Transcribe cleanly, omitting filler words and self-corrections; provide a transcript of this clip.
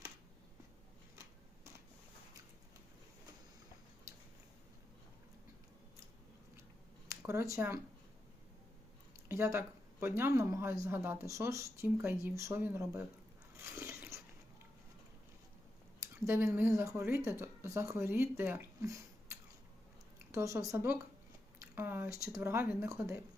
Коротше, я так по дням намагаюся згадати, що ж Тімка їв, що він робив. Де він міг захворіти, то що в садок з четверга він не ходив.